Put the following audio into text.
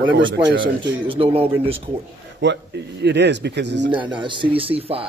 Well, let me explain something to you. It's no longer in this court. Well, it is because... No, it's CDC 5.